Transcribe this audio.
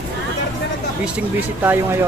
Busy busy tayo ngayon.